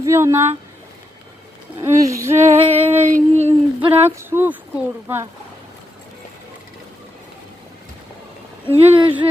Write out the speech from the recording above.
Że brak słów, kurwa. Nie dość, że